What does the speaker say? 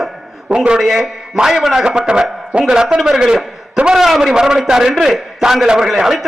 உங்களுடைய மாயவனாகப்பட்டவர் உங்கள் அத்தனை பேர்களையும் துவராபுரி வரவழைத்தார் என்று தாங்கள் அவர்களை அழைத்து.